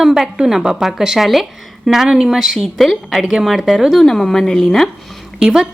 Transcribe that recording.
Welcome back to Nabha Pakashale. ನಾನು ನಿಮ್ಮ ಶೀತಲ್. ಅಡುಗೆ ಮಾಡ್ತಾ ಇರೋದು ನಮ್ಮ ಮನೆಯಲ್ಲಿನ. ಇವತ್ತು.